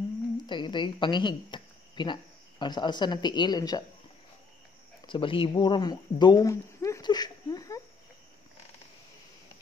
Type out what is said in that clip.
Tay pangihig pina alsa-alsa ng tiil siya. Sa balhibo ra mo dong.